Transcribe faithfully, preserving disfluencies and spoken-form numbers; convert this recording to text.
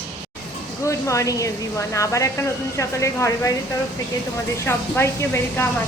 Good morning everyone, আবার একটা নতুন সকালে ঘরে বাইরের তরফ থেকে তোমাদের সবাইকে welcome.